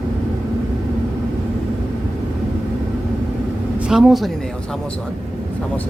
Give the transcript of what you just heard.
3호선이네요. 3호선. 3호선.